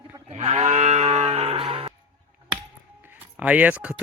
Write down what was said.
IS.